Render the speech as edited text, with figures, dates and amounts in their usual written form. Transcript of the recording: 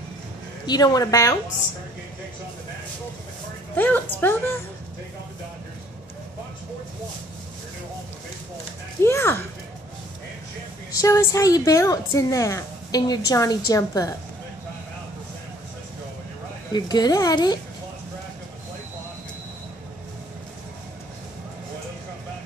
You don't want to bounce? Bounce, Bubba. Yeah. Show us how you bounce in that, in your Johnny Jump Up. You're good at it.